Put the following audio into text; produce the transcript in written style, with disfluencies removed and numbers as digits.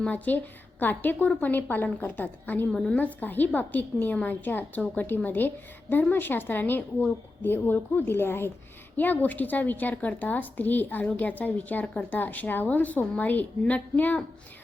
नियमाचे काटेकोरपणे पालन करतात आणि म्हणूनच काही बाबतीत नियमांच्या चौकटीमध्ये धर्मशास्त्राने ओळखू दिले आहेत. या गोष्टीचा विचार करता, स्त्री आरोग्याचा विचार करता श्रावण सोमवारी नटण्या.